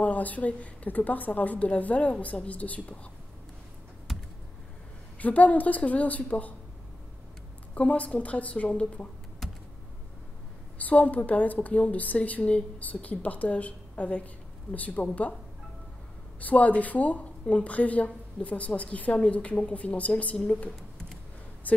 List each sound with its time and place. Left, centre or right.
0.0 s a woman's voice: left
4.1 s a sound: centre
5.2 s a woman's voice: left
7.7 s a woman's voice: left
10.8 s a woman's voice: left
16.3 s a woman's voice: left